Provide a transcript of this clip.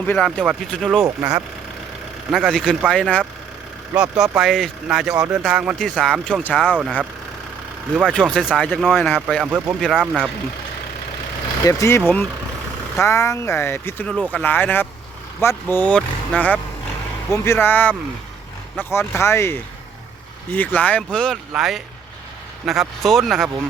พิรามจังหวัดพิษณุโลกนะครับ นั่นก็สิขึ้นไปนะครับ รอบต่อไปน่าจะออกเดินทางวันที่ 3 ช่วงเช้านะครับ หรือว่าช่วงสายๆจักหน้อยนะครับ ไปอำเภอพรหมพิรามนะครับผม FC ผม ทางพิษณุโลกกันหลายนะครับ วัดโบสถ์นะครับ พรหมพิราม นครไทย อีกหลายอำเภอหลาย นะครับโซนนะครับผม